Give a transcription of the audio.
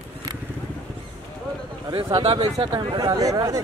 अरे सादा ऐसा कैमरा डालेगा।